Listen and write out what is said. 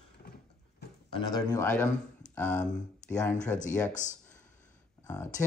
Another new item, the Irontreads EX tin.